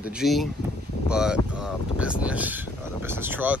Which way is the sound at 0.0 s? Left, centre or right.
Centre.